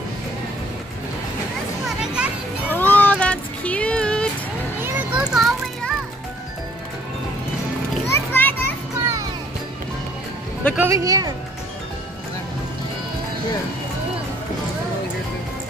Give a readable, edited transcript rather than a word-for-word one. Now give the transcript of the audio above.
This one, I got a new one. Oh, that's cute. And it goes all the way up. Let's try this one. Look over here. Yeah.